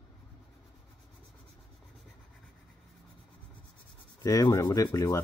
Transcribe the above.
Okey, murid-murid boleh.